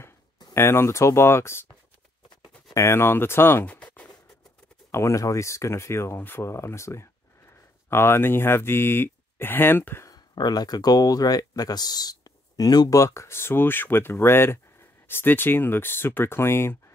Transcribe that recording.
And on the toe box. And on the tongue. I wonder how these is gonna feel on foot, honestly. And then you have the hemp, or like a gold, right? Like a nubuck swoosh with red stitching. Looks super clean.